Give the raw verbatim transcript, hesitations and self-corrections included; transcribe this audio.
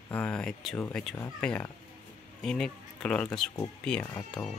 Uh, ecu ecu apa ya? Ini keluarga Scoopy ya, atau.